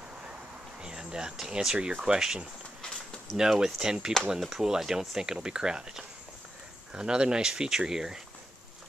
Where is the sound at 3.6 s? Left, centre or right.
Centre.